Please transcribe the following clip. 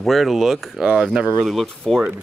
Where to look, I've never really looked for it.